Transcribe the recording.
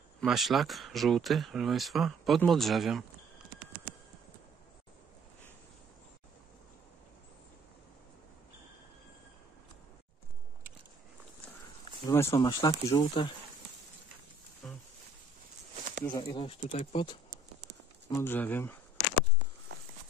Maślak żółty, proszę Państwa, pod modrzewiem. Proszę Państwa, maślaki żółte. Duża ilość tutaj pod modrzewiem.